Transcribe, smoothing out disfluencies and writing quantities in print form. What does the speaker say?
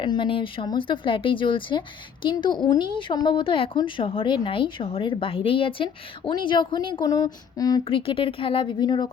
মানে সমস্ত ফ্ল্যাটেই জ্বলছে। কিন্তু উনি সম্ভবত এখন শহরে নাই, শহরের বাইরেই আছেন। উনি যখনই কোনো ক্রিকেটের খেলা বিভিন্ন রকম।